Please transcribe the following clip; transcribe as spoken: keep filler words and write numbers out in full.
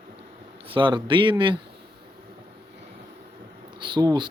Сардини. Соус.